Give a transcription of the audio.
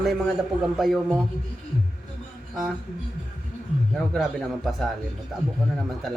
May mga dapog ang payo mo. Ah? Pero grabe naman pasali mo. Ta abo ko na naman talaga.